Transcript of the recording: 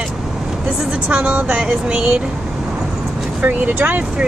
This is a tunnel that is made for you to drive through.